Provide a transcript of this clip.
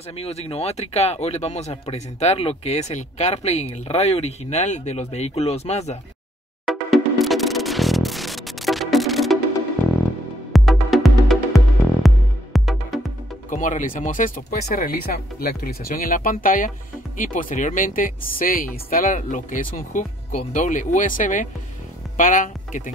Amigos de Innovatrica, hoy les vamos a presentar lo que es el CarPlay en el radio original de los vehículos Mazda. ¿Cómo realizamos esto? Pues se realiza la actualización en la pantalla y posteriormente se instala lo que es un hub con doble USB para que tengamos.